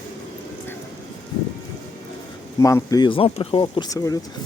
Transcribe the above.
Банк Львів знов приховав курси валют.